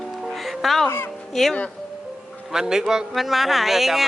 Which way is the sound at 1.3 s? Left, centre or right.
Centre.